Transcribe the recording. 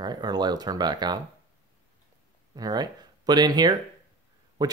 All right, or the light will turn back on. All right, but in here, what